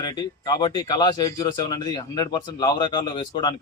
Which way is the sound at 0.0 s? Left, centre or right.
Centre.